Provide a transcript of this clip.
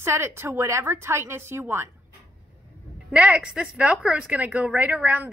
Set it to whatever tightness you want. Next, this Velcro is going to go right around